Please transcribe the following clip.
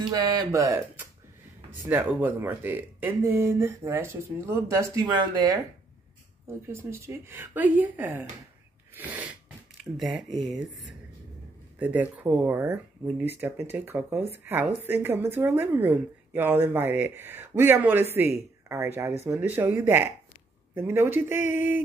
Bad, but it wasn't worth it. And then the last Christmas, a little dusty around there. Little Christmas tree. But yeah, that is the decor when you step into Coco's house and come into her living room. You're all invited. We got more to see. All right, y'all. I just wanted to show you that. Let me know what you think.